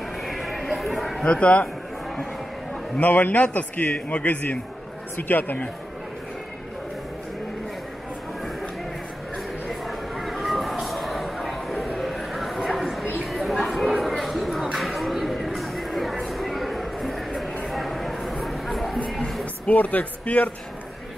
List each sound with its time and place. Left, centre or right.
0.2 s horse: centre
1.2 s a man's voice: left
3.0 s a man's voice: left
9.7 s a sound: centre
14.8 s music: centre
17.6 s a sound: centre
19.6 s speech: left